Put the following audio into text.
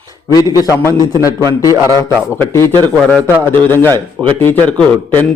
వీటికి సంబంధించినటువంటి అర్హత, ఒక టీచర్కు అర్హత, అదేవిధంగా ఒక టీచర్కు 10.